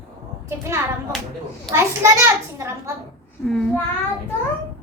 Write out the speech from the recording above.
చెప్పిన రంపం ఫస్ట్ లోనే వచ్చింది రంపం. రాతో.